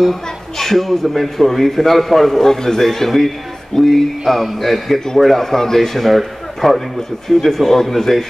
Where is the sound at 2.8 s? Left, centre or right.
Centre.